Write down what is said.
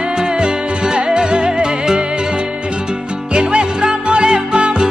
Que nuestro amor es